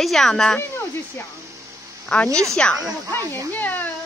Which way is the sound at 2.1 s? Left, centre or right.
Centre.